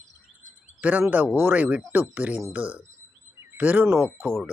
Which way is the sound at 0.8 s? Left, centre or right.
Right.